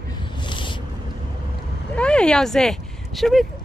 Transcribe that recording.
Hey, Jose, should we?